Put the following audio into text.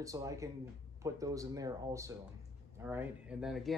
So I can put those in there also. All right, and then again,